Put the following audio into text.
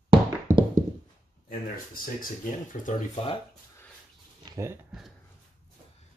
And there's the 6 again for 35. Okay.